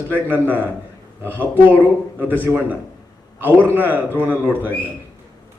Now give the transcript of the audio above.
Like ನನ್ನ ಅಪ್ಪು ಅವರು ಮತ್ತು ಶಿವಣ್ಣ ಅವ್ರನ್ನ ಧ್ರುವನಲ್ಲಿ ನೋಡ್ತಾ ಇದ್ದೀನಿ ನಾನು.